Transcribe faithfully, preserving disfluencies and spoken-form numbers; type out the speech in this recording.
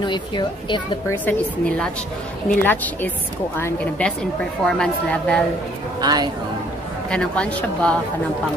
Know if you if the person is nilach, nilach is kuan kana best in performance level. Ay, um, Kanang kuan siya ba, kanang pang.